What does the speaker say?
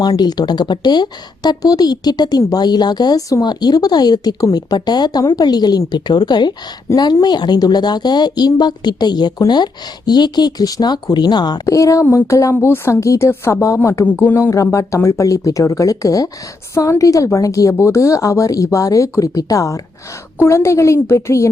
ஆண்டில் தொடங்கப்பட்டு தற்போது இத்திட்டத்தின் வாயிலாக சுமார் 20,000க்கும் மேற்பட்ட தமிழ் பள்ளிகளின் பெற்றோர்கள் நன்மை அடைந்துள்ளதாக இம்பாக் திட்ட இயக்குநர் AK Krishna கூறினார். பேரா மங்கலாம்பு சங்கீத சபா மற்றும் குனோங் ரம்பாட் தமிழ் பள்ளி பெற்றோர்களுக்கு சான்றிதழ் வழங்கிய போது அவர் இவ்வாறு குறிப்பிட்டார். குழந்தைகளின் வெற்றி.